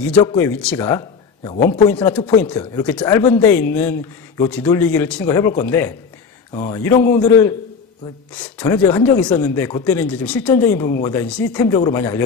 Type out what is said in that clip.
이적구의 위치가 원포인트나 투포인트 이렇게 짧은 데 있는 요 뒤돌리기를 치는 걸 해볼 건데 이런 공들을 전에 제가 한 적이 있었는데 그때는 이제 좀 실전적인 부분보다 시스템적으로 많이 알려.